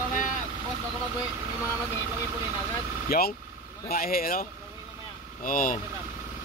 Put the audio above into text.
Mamaya, boss, bago mag-uwi, yung mga mag-ihi, mag-ipunin agad. Yung? Mga ehe, ano? Mag-uwi mamaya. Oo.